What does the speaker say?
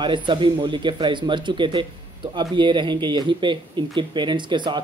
हमारे सभी मोली के फ्राइज मर चुके थे, तो अब ये रहेंगे यहीं पे इनके पेरेंट्स के साथ।